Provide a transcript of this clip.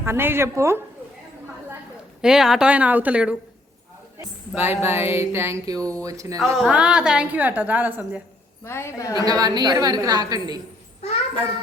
అన్నయ్య చెప్పు. ఏ ఆటో ఆయన ఆగుతలేడు. Bye bye, thank you వచ్చిన. Thank you అట. రారా సంధ్య. ఇంకా 1 ఇయర్ వరకు రాకండి.